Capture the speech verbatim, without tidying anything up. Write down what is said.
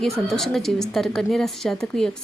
సంతోషంగా జీవిస్తారు. కన్యరాశి జాతకులు ఈ యొక్క.